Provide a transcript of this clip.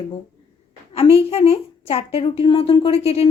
আমি এখানে 4টে রুটির মতন করে কেটে।